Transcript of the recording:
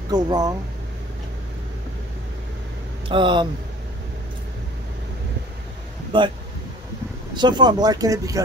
go wrong. But so far I'm liking it because